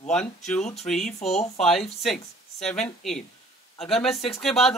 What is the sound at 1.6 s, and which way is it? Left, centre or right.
Speech, centre.